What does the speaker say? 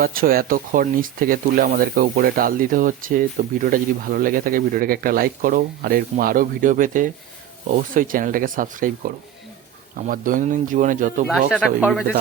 পাচ্ছ এত খড় নিচ থেকে তুলে আমাদেরকে উপরে টাল দিতে হচ্ছে। তো ভিডিওটা যদি ভালো লেগে থাকে ভিডিওটাকে একটা লাইক করো, আর এরকম আরও ভিডিও পেতে অবশ্যই চ্যানেলটাকে সাবস্ক্রাইব করো। আমার দৈনন্দিন জীবনে যত ভ্লগ সব এই ভিডিওতে।